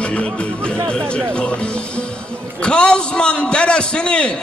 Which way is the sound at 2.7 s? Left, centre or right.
Left.